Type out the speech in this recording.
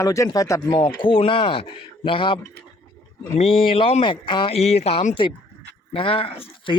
โลเจนไฟตัดหมอกคู่หน้านะครับ มีล้อแม็ก RE 30นะฮะสี